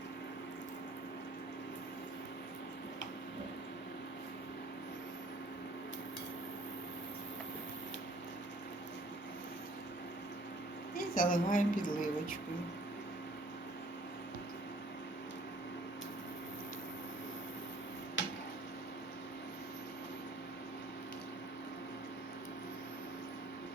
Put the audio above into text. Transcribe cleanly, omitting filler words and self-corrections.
І заливаємо підливочкою.